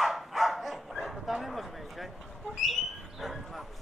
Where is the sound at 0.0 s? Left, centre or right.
Centre.